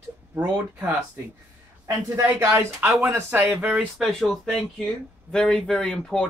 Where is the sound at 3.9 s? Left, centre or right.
Centre.